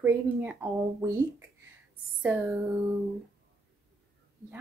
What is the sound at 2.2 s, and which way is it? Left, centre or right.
Speech, centre.